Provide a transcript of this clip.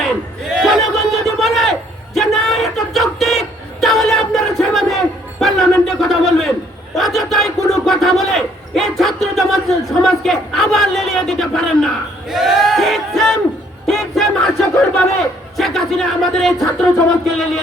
জনগণ যদি বলে যে না এটা যৌক্তিক, তাহলে আপনারা সেভাবে পার্লামেন্টে কথা বলবেন। অযথাই কোনো কথা বলে এই ছাত্র সমাজকে আবার লেলিয়ে দিতে পারেন না। ঠিক সেম হাস্যকর ভাবে শেখ হাসিনা আমাদের এই ছাত্র সমাজকে লেলিয়ে।